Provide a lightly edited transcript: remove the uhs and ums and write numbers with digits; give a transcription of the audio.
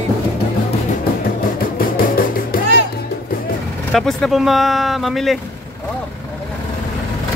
Tapos na po mamili. Oo.